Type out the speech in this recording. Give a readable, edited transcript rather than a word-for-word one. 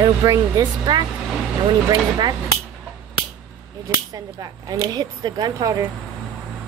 It'll bring this back, and when he brings it back, it just sends it back, and it hits the gunpowder.